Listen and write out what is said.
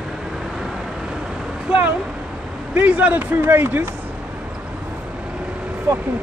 Clown. These are the true ragers. Fucking.